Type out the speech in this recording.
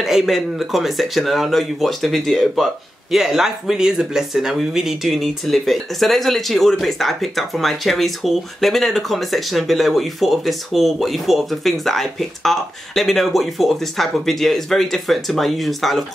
Amen in the comment section, and I know you've watched the video, but yeah, life really is a blessing and we really do need to live it. So those are literally all the bits that I picked up from my Cherries haul. Let me know in the comment section below what you thought of this haul, what you thought of the things that I picked up. Let me know what you thought of this type of video. It's very different to my usual style of